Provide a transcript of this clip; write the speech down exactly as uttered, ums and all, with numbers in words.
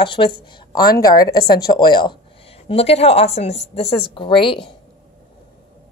With On Guard essential oil. And look at how awesome this, this is great.